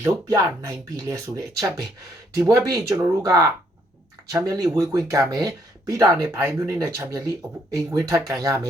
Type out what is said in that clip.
လုပ်ပြနိုင်ပြီလဲဆိုတဲ့အချက်ပဲ။ဒီပွဲပြီးရင်ကျွန်တော်တို့က ချန်ပီယံလိအဝေးကွင်းကန်မယ်ပြီးတာနဲ့ဘိုင်ယန်မြူနစ်နဲ့ချန်ပီယံလိအိမ်ကွင်းထပ်ကန်ရမယ်။